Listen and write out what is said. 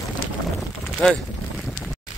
Hey.